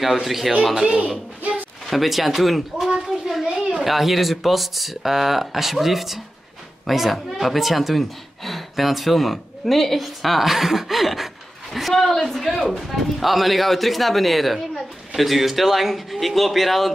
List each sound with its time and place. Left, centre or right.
0.0 s speech: centre
0.8 s a man's voice: right
1.9 s a sound: centre
3.7 s speech: centre